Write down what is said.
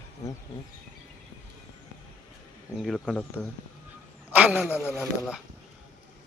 ಹ್ಞೂ ಹ್ಞೂ ಹಿಂಗೆ ಇಳ್ಕೊಂಡು ಹೋಗ್ತವೆ. ಅಲ್ಲ ಅಲ್ಲ ಅಲ್ಲ ಅಲ್ಲ ಅಲ್ಲ.